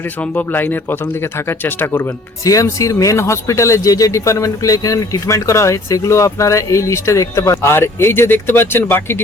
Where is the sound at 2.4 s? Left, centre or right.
Left.